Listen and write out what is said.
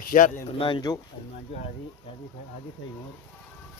أشجار المانجو. المانجو هذه تيمور.